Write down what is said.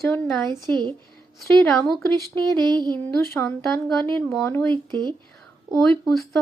নাই যে শ্রীরামকৃষ্ণের এই হিন্দু সন্তানগণের মন হইতে ওই পুস্তক।